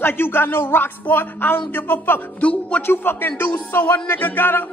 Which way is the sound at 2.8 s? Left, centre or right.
Left.